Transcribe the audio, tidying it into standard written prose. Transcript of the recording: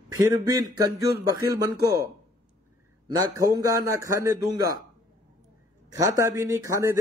फिर भी कंजूस बखील मन को ना खाऊंगा ना खाने दूंगा, खाता भी नहीं खाने।